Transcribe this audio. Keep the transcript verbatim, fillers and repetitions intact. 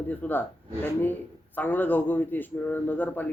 सुद्धा त्यांनी चांगलं घवघवीत यश मिळवलं. नगरपालिका.